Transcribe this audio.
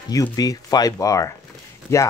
UB5R. Yeah,